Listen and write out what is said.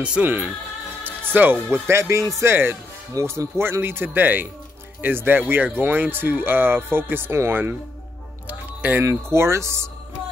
Soon. So, with that being said, most importantly today is that we are going to focus on in chorus.